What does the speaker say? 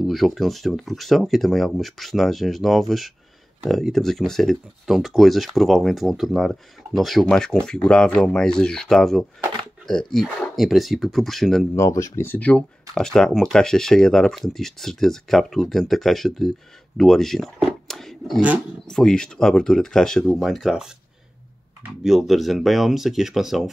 O jogo tem um sistema de progressão, aqui também algumas personagens novas, e temos aqui uma série então de coisas que provavelmente vão tornar o nosso jogo mais configurável, mais ajustável e, em princípio, proporcionando nova experiência de jogo. Lá está uma caixa cheia de ar, portanto isto de certeza cabe tudo dentro da caixa do original. E foi isto, a abertura de caixa do Minecraft Builders and Biomes, aqui a expansão.